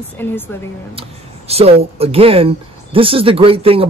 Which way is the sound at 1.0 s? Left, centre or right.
Centre.